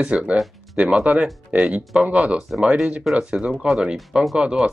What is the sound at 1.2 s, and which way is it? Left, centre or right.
Speech, centre.